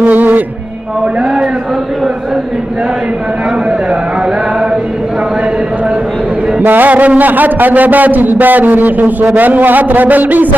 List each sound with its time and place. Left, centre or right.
0.0 s music: right
6.6 s a man's voice: right